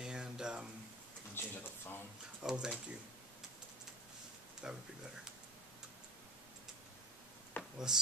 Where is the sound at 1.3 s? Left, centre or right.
Left.